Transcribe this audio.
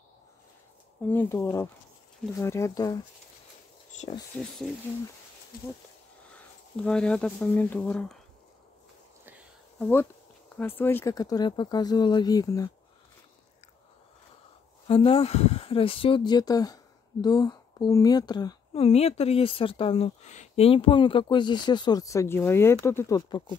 Помидоров. Два ряда. Сейчас здесь идем. Вот два ряда помидоров. А вот фасолька, которую я показывала, Вигна. Она растет где-то до полметра. Ну, метр есть сорта, но я не помню, какой здесь я сорт садила. Я и тот, и тот покупала.